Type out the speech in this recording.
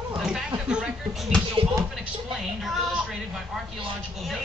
The fact that the record can be so often explained or illustrated by archaeological data.